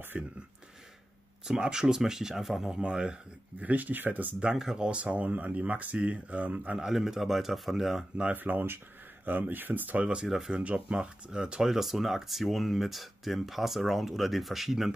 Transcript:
Finden. Zum Abschluss möchte ich einfach nochmal richtig fettes Danke raushauen an die Maxi, an alle Mitarbeiter von der Knife Lounge. Ich finde es toll, was ihr da für einen Job macht. Toll, dass so eine Aktion mit dem Pass-Around oder den verschiedenen